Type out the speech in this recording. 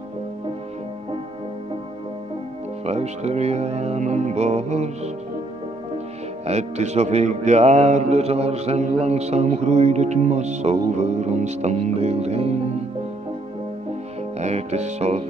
Fluister je aan mijn borst. Het is of ik de aarde tars en langzaam groeit het mos over ons standbeeld heen. Het is of